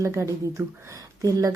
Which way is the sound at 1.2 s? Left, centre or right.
Right.